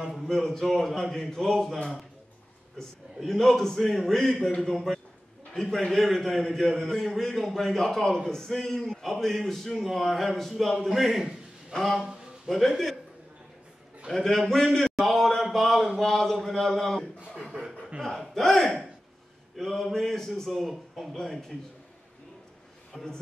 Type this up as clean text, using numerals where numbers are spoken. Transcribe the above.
From Miller, Georgia. I'm getting close now. You know Kasim Reed, baby, gonna bring, he bring everything together. And Kasim Reed gonna bring, I call it Kasim. I believe he was shooting hard, having shootout with the man. But they did. At that window, all that violence rise up in Atlanta. God damn. You know what I mean? So I'm blame Keisha.